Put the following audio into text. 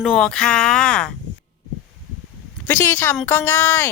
นัวๆค่ะ วิธีทำก็ง่าย